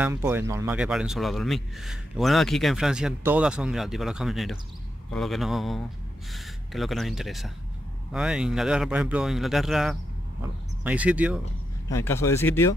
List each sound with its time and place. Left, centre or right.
0.0 s a man's voice: centre
11.9 s speech: centre